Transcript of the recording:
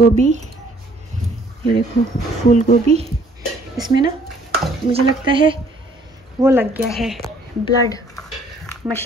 गोभी, ये देखो फूल गोभी, इसमें ना मुझे लगता है वो लग गया है ब्लड।